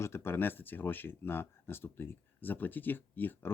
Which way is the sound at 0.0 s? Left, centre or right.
Left.